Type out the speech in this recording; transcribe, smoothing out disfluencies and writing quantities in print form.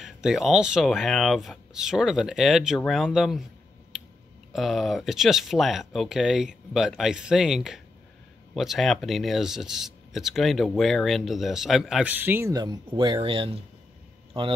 They also have sort of an edge around them. It's just flat, okay? But I think what's happening is it's going to wear into this. I've seen them wear in on